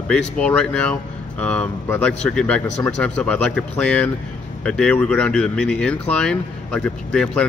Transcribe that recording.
Baseball right now, but I'd like to start getting back to summertime stuff. I'd like to plan a day where we go down and do the mini incline. I'd like to plan.